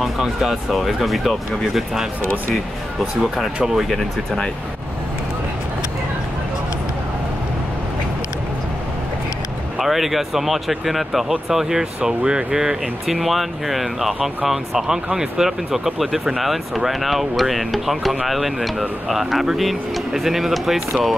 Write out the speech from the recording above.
Hong Kong's got, so it's gonna be dope. It's gonna be a good time. So we'll see what kind of trouble we get into tonight. Alrighty guys, so I'm all checked in at the hotel here. So we're here in Tsuen Wan, here in Hong Kong. Hong Kong is split up into a couple of different islands. So right now we're in Hong Kong Island, and the Aberdeen is the name of the place. So